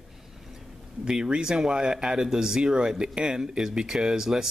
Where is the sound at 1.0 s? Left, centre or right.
Centre.